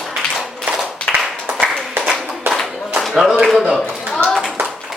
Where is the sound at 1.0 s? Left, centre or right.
Left.